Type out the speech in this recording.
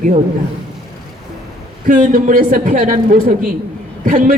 온다. 그 눈물에서 피어난 모석이 강물.